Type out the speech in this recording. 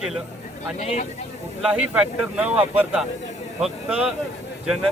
केलं आणि कुठलाही फॅक्टर न वापरता फक्त.